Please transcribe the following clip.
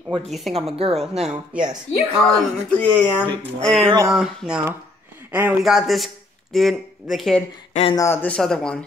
What do you think I'm a girl? No. Yes. You 3 a.m. And no. And we got this dude, the kid, and this other one.